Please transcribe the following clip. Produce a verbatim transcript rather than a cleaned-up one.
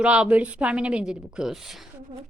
Böyle Süpermen'e benzedi bu kız. Hı hı.